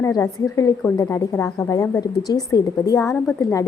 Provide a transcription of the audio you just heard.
ரசிகர்களை கொண்ட நடிகராக வலம் வரும் விஜய் சேதுபதி ஆரம்பத்தில்.